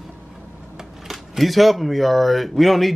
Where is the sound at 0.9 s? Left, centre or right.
Centre.